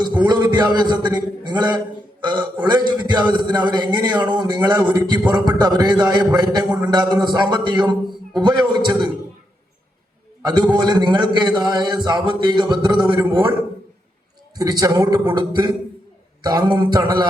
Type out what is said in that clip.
School വിദ്യാഭ്യാസത്തിന്, നിങ്ങളെ college വിദ്യാഭ്യാസത്തിന് അവരെങ്ങനെയാണോ നിങ്ങളെ ഒരുക്കി പുറപ്പെട്ട് അവരുടേതായ പ്രയത്നം കൊണ്ടുണ്ടാക്കുന്ന സാമ്പത്തികം ഉപയോഗിച്ചത്, അതുപോലെ നിങ്ങൾക്കേതായ സാമ്പത്തിക ഭദ്രത വരുമ്പോൾ തിരിച്ചങ്ങോട്ട് കൊടുത്ത് താങ്ങും തണലാ.